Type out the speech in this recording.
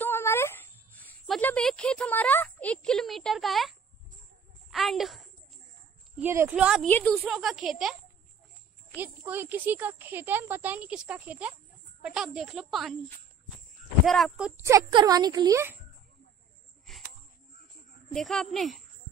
हूँ हमारे, मतलब एक खेत हमारा 1 किलोमीटर का है। एंड ये देख लो आप, ये दूसरों का खेत है, ये कोई किसी का खेत है, पता नहीं किसका खेत है, बट आप देख लो पानी इधर आपको चेक करवाने के लिए। देखा आपने?